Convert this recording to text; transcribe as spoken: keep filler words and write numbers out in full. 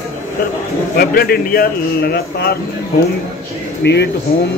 Sir, vibrant India लगातार home made home.